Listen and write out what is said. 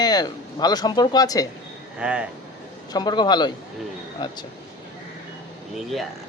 ভালো সম্পর্ক আছে? হ্যাঁ। সম্পর্ক ভালোই। হুম। আচ্ছা। নিজে।